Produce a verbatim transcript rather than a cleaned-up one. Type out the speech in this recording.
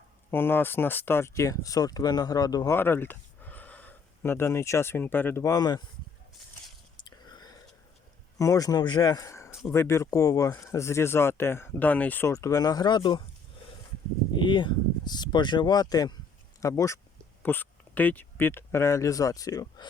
У нас на старті сорт винограду Гаральд. На даний час він перед вами. Можна вже вибірково зрізати даний сорт винограду і споживати або ж пустити під реалізацію.